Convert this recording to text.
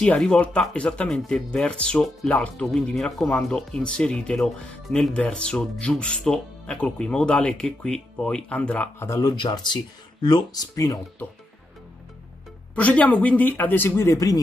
Sia rivolta esattamente verso l'alto, quindi mi raccomando inseritelo nel verso giusto, eccolo qui, in modo tale che qui poi andrà ad alloggiarsi lo spinotto. Procediamo quindi ad eseguire i primi